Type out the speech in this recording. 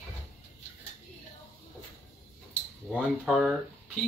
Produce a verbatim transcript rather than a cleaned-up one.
One part